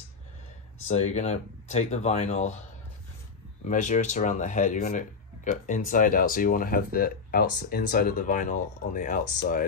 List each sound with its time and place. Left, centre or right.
0.8 s speech: centre
3.6 s speech: centre